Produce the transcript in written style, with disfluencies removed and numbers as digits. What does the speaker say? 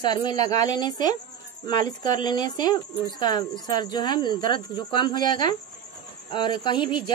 Sir में लगा लेने से, मालिश कर लेने से उसका सर जो है दर्द जो कम हो जाएगा। और कहीं भी।